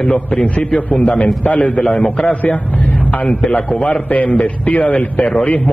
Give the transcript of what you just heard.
Los principios fundamentales de la democracia ante la cobarde embestida del terrorismo.